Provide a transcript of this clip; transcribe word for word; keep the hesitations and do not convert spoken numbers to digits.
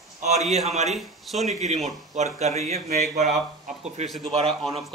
और ये हमारी सोनी की रिमोट वर्क कर रही है। मैं एक बार आप आपको फिर से दोबारा ऑन ऑफ।